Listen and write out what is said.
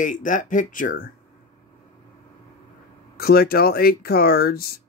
That picture. Collect all 8 cards.